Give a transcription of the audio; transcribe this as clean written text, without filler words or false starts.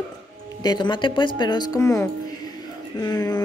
De tomate pues, pero es como...